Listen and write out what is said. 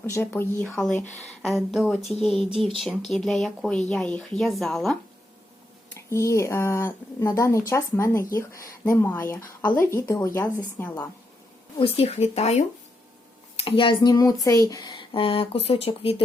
Вже поїхали до тієї дівчинки, для якої я їх в'язала. І на даний час в мене їх немає, але відео я засняла. Усіх вітаю! Я зніму цей кусочок відео.